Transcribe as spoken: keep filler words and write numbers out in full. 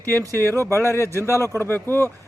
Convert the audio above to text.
T M C ನೀರು ಬಳ್ಳಾರಿಯ ಜಿಂದಾಲು ಕೊಡಬೇಕು.